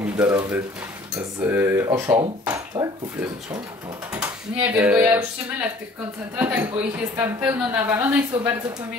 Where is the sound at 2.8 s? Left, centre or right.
Right.